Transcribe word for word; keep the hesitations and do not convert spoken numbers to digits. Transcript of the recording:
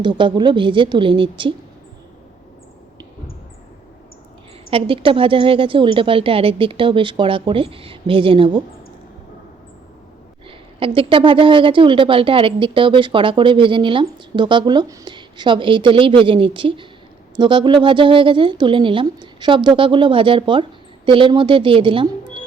ধোকাগুলো ভেজে তুলে নিচ্ছি। একদিকটা ভাজা হয়ে গেছে, উল্টে পাল্টে আরেক দিকটাও বেশ কড়া করে ভেজে নেব। একদিকটা ভাজা হয়ে গেছে, উল্টে পাল্টে আরেক দিকটাও বেশ কড়া করে ভেজে নিলাম। ধোকাগুলো সব এই তেলেই ভেজে নিচ্ছি। ধোকাগুলো ভাজা হয়ে গেছে, তুলে নিলাম। সব ধোকাগুলো ভাজার পর তেলের মধ্যে দিয়ে দিলাম।